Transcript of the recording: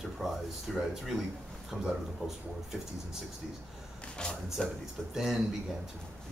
Enterprise throughout. It really comes out of the post-war 50s and 60s and 70s, but then began to